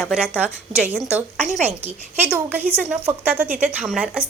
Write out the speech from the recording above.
त्यावर आता जयंत आणि व्यंकी हे दोघंही जण फक्त आता तिथे थांबणार असतात.